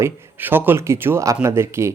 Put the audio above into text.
সকল কিছু আপনাদেরকে।